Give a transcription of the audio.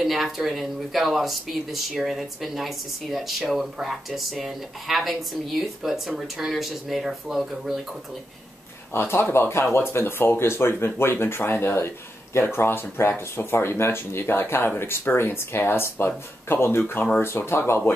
After it, and we've got a lot of speed this year, and it's been nice to see that show in practice, and having some youth, but some returners has made our flow go really quickly. Talk about kind of what's been the focus, what you've been trying to get across in practice so far. You mentioned you got kind of an experienced cast, but a couple of newcomers. So talk about what